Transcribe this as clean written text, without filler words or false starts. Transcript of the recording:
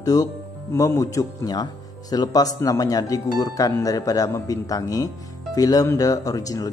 Untuk memujuknya selepas namanya digugurkan daripada membintangi filem The Original.